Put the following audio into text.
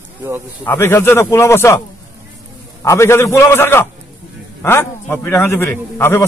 आफै खेल्छ न कुलमा बस्छ? आफै खेल्छ कुलमा बस्छ? म पिटा खान्छु फेरि। आफै बस्छ।